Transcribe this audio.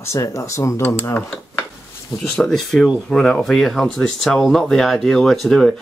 That's it, that's undone now. We'll just let this fuel run out of here onto this towel. Not the ideal way to do it.